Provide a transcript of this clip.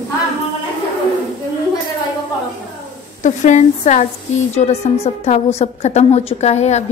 तो फ्रेंड्स आज की जो रस्म सब था वो सब ख़त्म हो चुका है। अभी।